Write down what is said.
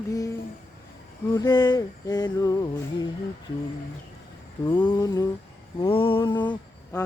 কুলে এলো চুল, তুনু মনু।